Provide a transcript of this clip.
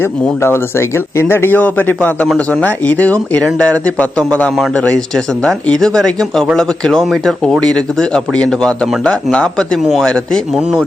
மூன்றாவது சைக்கிள். இந்த டியோவை பற்றி பார்த்தோம்னு சொன்னால் இதுவும் 2019ஆம் ஆண்டு ரெஜிஸ்ட்ரேஷன் தான். இதுவரைக்கும் எவ்வளவு கிலோமீட்டர் ஓடி இருக்குது அப்படி என்று பார்த்தோம்னா 43,300.